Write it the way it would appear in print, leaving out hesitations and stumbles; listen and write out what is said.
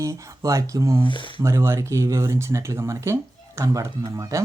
వాక్యము మరి వారికి వివరించినట్లుగా మనకి కనబడుతుంది అనమాట.